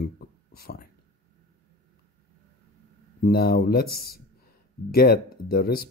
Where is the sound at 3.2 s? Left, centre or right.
Left.